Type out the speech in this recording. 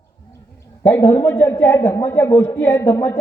काही धर्मचर्चा आहेत, धर्माच्या गोष्टी आहेत, धर्माच्या.